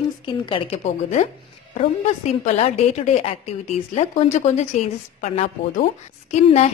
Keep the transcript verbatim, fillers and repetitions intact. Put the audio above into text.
Skin கிடைக்க போகுது. ரொம்ப சிம்பிளா day to day ஆக்டிவிட்டீஸ்ல கொஞ்சம் கொஞ்சம் சேஞ்சஸ் பண்ணா போதும், ஸ்கின்னை.